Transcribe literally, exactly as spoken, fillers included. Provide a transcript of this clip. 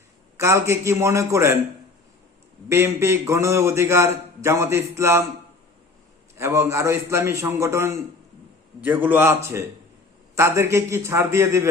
কালকে কি মনে করেন বিএনপি, গণ অধিকার, জামাত ইসলাম এবং আরও ইসলামী সংগঠন যেগুলো আছে তাদেরকে কি ছাড় দিয়ে দিবে?